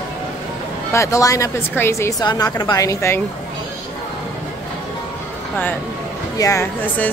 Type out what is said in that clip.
But the lineup is crazy, so I'm not gonna buy anything. But yeah, this is